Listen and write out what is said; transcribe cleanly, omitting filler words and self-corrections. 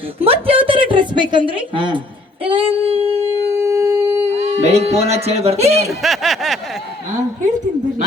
ಮತ್ ಯಾವ ತರ ಡ್ರೆಸ್ ಬೇಕಂದ್ರಿ? ಹಾ, ಬೆಳಿಗ್ಗೆ ಫೋನ್ ಹಚ್ಚಿ ಹೇಳಿ ಬರ್ತೀನಿ. ಹಾ. ಹೇಳ್ತೀನಿ ಬರ್ರಿ.